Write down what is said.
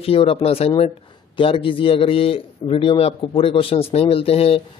और अपना असाइनमेंट तैयार कीजिए। अगर ये वीडियो में आपको पूरे क्वेश्चंस नहीं मिलते हैं।